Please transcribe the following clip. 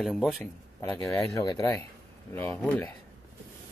El unboxing para que veáis lo que trae los puzzles.